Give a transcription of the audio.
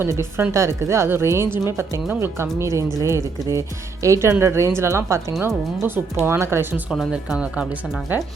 கொஞ்சம் டிஃப்ரெண்ட்டாக இருக்குது. அது ரேஞ்சுமே பார்த்தீங்கன்னா உங்களுக்கு கம்மி ரேஞ்சிலே இருக்குது. 800 ரேஞ்சிலலாம் பார்த்தீங்கன்னா ரொம்ப சூப்பரான கலெக்ஷன்ஸ் கொண்டு வந்திருக்காங்க அக்கா அப்படி சொன்னாங்க.